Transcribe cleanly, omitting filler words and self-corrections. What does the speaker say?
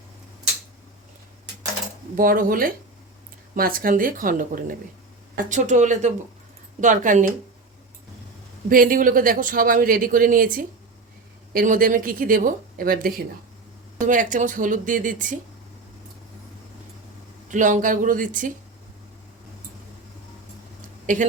বড় হলে মাঝখান দিয়ে খণ্ড করে নেবে, আর ছোট হলে তো দরকার নেই। ভেন্ডিগুলোকে দেখো সব আমি রেডি করে নিয়েছি। এর মধ্যে আমি কী কী দেবো এবার দেখে নাও। প্রথমে এক চামচ হলুদ দিয়ে দিচ্ছি, লঙ্কার গুঁড়ো দিচ্ছি, এখানে।